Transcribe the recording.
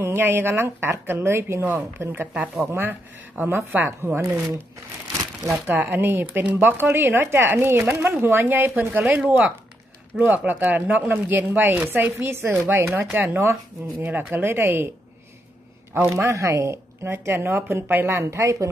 ใหญ่กำลังตัดกันเลยพี่น้อง เพิ่นก็ตัดออกมา เอามาฝากหัวหนึ่ง แล้วก็อันนี้เป็นบรอกโคลีเนาะจ้ะ อันนี้มันหัวใหญ่ เพิ่นก็เลยลวก ลวกแล้วก็น็อกน้ำเย็นไว้ ใส่ฟรีเซอร์ไว้เนาะจ้ะเนาะ นี่ล่ะก็เลยได้เอามาให้เนาะจ้ะเนาะ เพิ่นไปร้านไทยเพิ่น